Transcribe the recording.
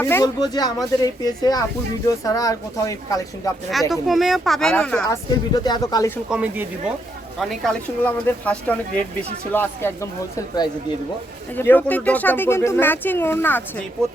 আমি বলবো যে আমাদের এই পেজে আপুর ভিডিও ছাড়া আর কোথাও এই কালেকশনটা আপনারা দেখেননি। এত কমেও পাবেনও না। আজকের ভিডিওতে এত কালেকশন কমে দিয়ে দিব, কারণ এই কালেকশনগুলো আমাদের ফার্স্টে অনেক রেট বেশি ছিল, আজকে একদম হোলসেল প্রাইসে দিয়ে দিব। এই যে কেউ কোনো দরদাম প্রত্যেকটার সাথে কিন্তু করবেন না। ম্যাচিং ওড়না আছে। জি।